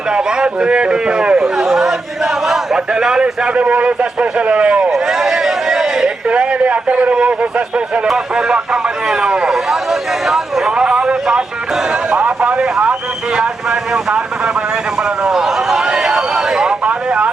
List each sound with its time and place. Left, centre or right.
0.1 s a man's voice: centre
1.6 s chatter: centre
2.5 s a man's voice: centre
4.9 s a sound: centre
6.3 s a man's voice: right
8.0 s speech: centre
10.8 s a man's voice: centre
12.1 s a man's voice: right
15.3 s a sound: centre